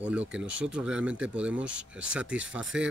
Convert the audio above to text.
O lo que nosotros realmente podemos satisfacer.